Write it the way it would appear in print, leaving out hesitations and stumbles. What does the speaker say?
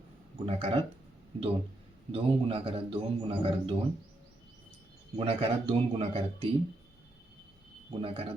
गुणाकारात 2, 2 गुणाकारात 2 गुणाकारात 2 गुणाकारात 2 गुणाकारात 3 गुणाकारात.